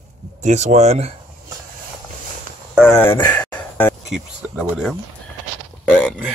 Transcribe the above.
This one, and keeps that with them. And